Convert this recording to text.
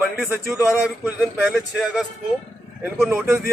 मंडी सचिव द्वारा अभी कुछ दिन पहले 6 अगस्त को इनको नोटिस दिया।